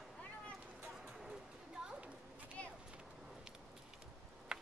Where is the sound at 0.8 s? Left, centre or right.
Centre.